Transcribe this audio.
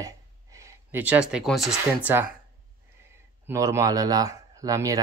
Deci asta e consistența normală la mierea.